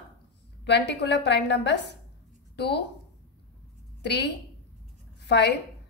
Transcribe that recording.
20க்குள்ள prime numbers 2, 3, 5.